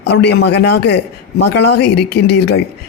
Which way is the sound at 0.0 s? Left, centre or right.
Left.